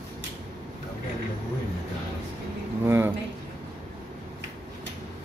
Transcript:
Ναι.